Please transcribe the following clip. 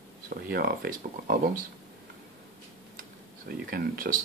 So here are Facebook albums. So you can just